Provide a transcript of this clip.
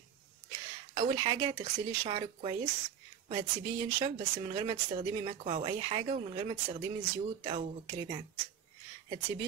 أول حاجة هتغسلي شعرك كويس وهتسيبيه ينشف، بس من غير ما تستخدمي مكوى أو اي حاجة، ومن غير ما تستخدمي زيوت أو كريمات. هتسيبيه.